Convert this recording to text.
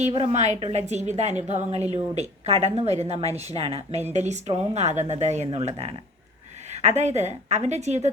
തീവ്രമായിട്ടുള്ള ജീവിത അനുഭവങ്ങളിലൂടെ കടന്നു വരുന്ന മനുഷ്യനാണ് മെന്റലി സ്ട്രോങ് ആകുന്നത് എന്നുള്ളതാണ്. അതായത് അവന്റെ ജീവിതത്തിൽ.